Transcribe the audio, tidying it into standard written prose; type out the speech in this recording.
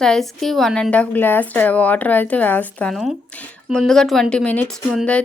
రైస్కి 1.5 glass water అయితే వేస్తాను. ముందుగా 20 మినిట్స్ ముందైతే.